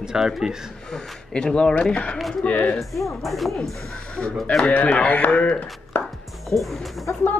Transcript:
Entire piece. Agent Glow already? Yeah. Yeah, what are you doing? Everclear. Yeah, Albert. That's my